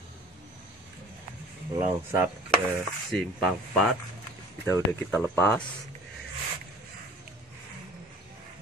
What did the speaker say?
Langsap ke simpang 4 kita udah kita lepas.